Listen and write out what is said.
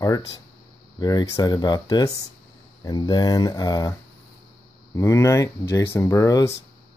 Art. Very excited about this. And then Moon Knight, Jacen Burrows.